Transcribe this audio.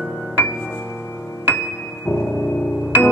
(no speech)